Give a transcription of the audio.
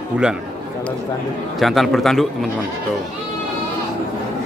Bulan. Jantan bertanduk, teman-teman. Tuh.